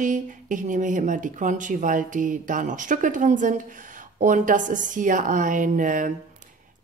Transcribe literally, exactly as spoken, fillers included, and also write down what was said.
Ich nehme hier immer die Crunchy, weil die da noch Stücke drin sind. Und das ist hier eine